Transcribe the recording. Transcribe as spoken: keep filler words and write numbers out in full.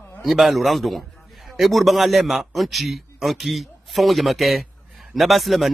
Nyi ba Laurence Dongo. E bur ba nga lema nchi nki fong yemeke. Na ba.